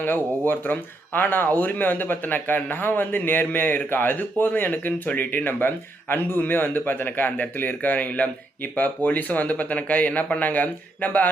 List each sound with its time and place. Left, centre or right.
0.0 s speech: left